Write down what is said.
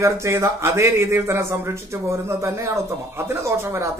ചെയ്ത അതേ രീതിയിൽ തന്നെ സംരക്ഷിച്ചു പോരുന്നത് തന്നെയാണ് ഉത്തമം. അതിന് ദോഷം വരാത്ത.